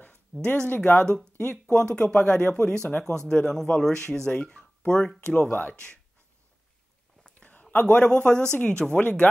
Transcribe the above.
desligado e quanto que eu pagaria por isso, né? Considerando um valor X aí por quilowatt. Agora eu vou fazer o seguinte, eu vou ligar